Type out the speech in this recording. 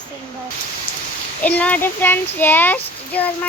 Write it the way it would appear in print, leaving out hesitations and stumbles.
ಇಲ್ಲಿ ನೋಡ್ರಿ ಫ್ರೆಂಡ್ಸ್, ಎಷ್ಟು ಜೋರು.